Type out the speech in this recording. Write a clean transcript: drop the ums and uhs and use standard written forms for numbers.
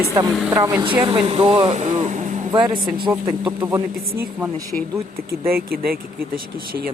Десь там травень-червень до вересень, жовтень, тобто вони під сніг в мене ще йдуть, такі деякі квіточки ще є.